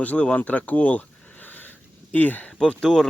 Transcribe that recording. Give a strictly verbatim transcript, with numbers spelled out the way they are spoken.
Можливо, антракол. І повторно.